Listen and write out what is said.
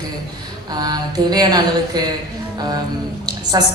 தேவையான அளவுக்கு.